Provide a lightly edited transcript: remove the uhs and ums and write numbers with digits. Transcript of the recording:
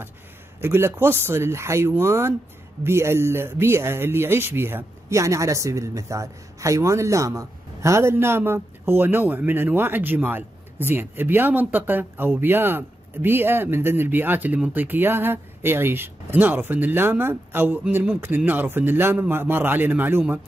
يقول لك وصل الحيوان بالبيئة اللي يعيش بيها. يعني على سبيل المثال حيوان اللاما، هذا اللاما هو نوع من أنواع الجمال. زين، بيا منطقة أو بيا بيئة من ذن البيئات اللي منطيك إياها يعيش. نعرف ان اللاما، أو من الممكن ان نعرف ان اللاما، مر علينا معلومة.